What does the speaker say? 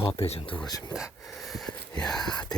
앞에 좀 두고 있습니다. 이야.